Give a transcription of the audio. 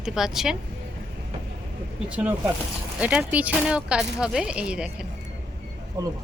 দেখতে পাচ্ছেন। পিছনেও কাজ আছে। এটার পিছনেও কাজ হবে, এই দেখেন। All over.